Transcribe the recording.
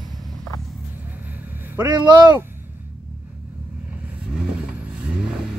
Put it in low.